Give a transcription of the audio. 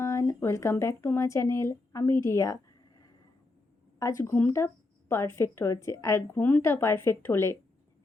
Welcome back to my channel. আমি রিয়া। আজ ঘুমটা পারফেক্ট হয়েছে, আর ঘুমটা পারফেক্ট হলে।